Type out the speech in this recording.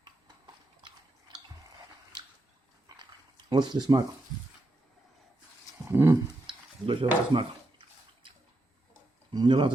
Ostry smak. Dość ostry smak. Nie.